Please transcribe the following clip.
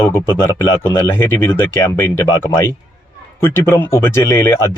വകുപ്പ് നടപ്പിലാക്കുന്ന ലഹരി വിരുദ്ധ ക്യാമ്പയിന്റെ ഭാഗമായി കുറ്റിപ്പുറം ഉപജില്ലയിലെ.